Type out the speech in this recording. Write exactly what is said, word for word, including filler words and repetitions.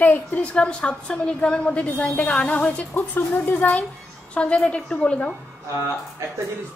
এটা একত্রিশ গ্রাম সাতশো মিলিগ্রামের মধ্যে ডিজাইনটাকে আনা হয়েছে। খুব সুন্দর ডিজাইন। সঞ্জয়, এটা একটু বলে দাও। একটা জিনিস।